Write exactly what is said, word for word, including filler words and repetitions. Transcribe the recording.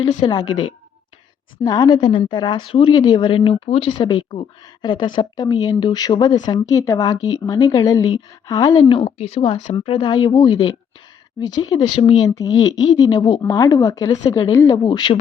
ತಿಳಿಸಲಾಗಿದೆ. ಸ್ನಾನದ ನಂತರ ಸೂರ್ಯದೇವರನ್ನು ಪೂಜಿಸಬೇಕು. ರಥಸಪ್ತಮಿಯಂದು ಶುಭದ ಸಂಕೇತವಾಗಿ ಮನೆಗಳಲ್ಲಿ ಹಾಲನ್ನು ಉಕ್ಕಿಸುವ ಸಂಪ್ರದಾಯವೂ ಇದೆ. ವಿಜಯದಶಮಿಯಂತೆಯೇ ಈ ದಿನವೂ ಮಾಡುವ ಕೆಲಸಗಳೆಲ್ಲವೂ ಶುಭ.